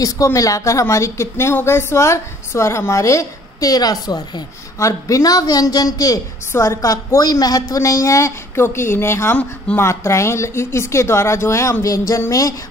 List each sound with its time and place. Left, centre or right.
0.0 s a woman's voice: left
4.7 s speech: left
6.5 s a woman's voice: left
7.2 s a woman's voice: left